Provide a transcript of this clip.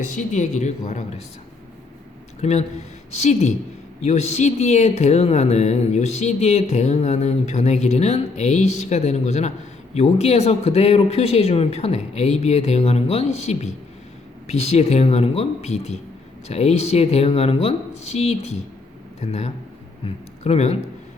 CD의 길이를 구하라 그랬어. 그러면 CD, 요 CD에 대응하는 변의 길이는 AC가 되는 거잖아. 여기에서 그대로 표시해주면 편해. AB에 대응하는 건 CB, BC에 대응하는 건 BD. 자, AC에 대응하는 건 CD. 됐나요? 그러면